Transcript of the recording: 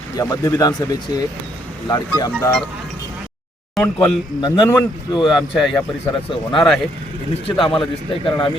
या मध्य विधानसभेचे लाडके आमदार नंदनवन आमच्या या परिसराचं होणार आहे, हे निश्चित आम्हाला दिसतंय, कारण आम्ही.